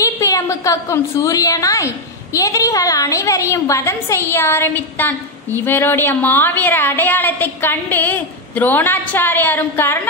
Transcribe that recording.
தீப்பிழம்பு கக்கும் சூரியனாய் எதிரிகள் அனைவரையும் வதம் செய்ய ஆரம்பித்தான். இவருடைய மாவீர அடையாளத்தைக் கண்டு துரோணாச்சாரியாரும் கர்ண